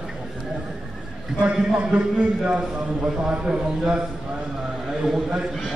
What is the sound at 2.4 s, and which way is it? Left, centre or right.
A man's voice, right.